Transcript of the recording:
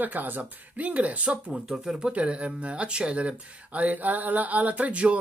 A casa l'ingresso appunto per poter accedere alla 3 giorni.